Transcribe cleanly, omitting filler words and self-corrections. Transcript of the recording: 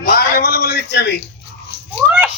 মারবে বলে বলে দিচ্ছি আমি।